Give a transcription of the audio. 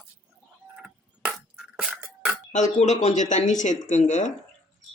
அது கூட கொஞ்சம் தண்ணி சேர்த்துக்கோங்க.